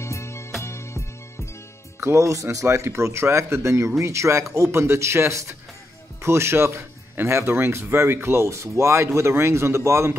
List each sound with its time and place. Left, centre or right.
0.0 s music: left
2.0 s speech: right